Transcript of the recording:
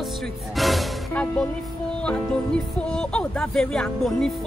Street. Agbonifo, Agbonifo. Oh, that very Agbonifo.